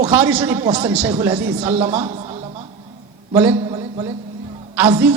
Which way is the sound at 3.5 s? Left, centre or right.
Centre.